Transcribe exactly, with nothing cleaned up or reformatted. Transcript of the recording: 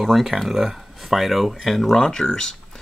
Over in Canada, Fido and Rogers.